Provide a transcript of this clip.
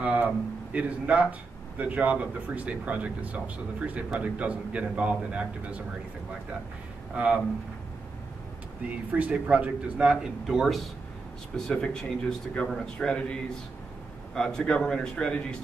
It is not the job of the Free State Project itself. So the Free State Project doesn't get involved in activism or anything like that. The Free State Project does not endorse specific changes to government strategies, to government or strategies.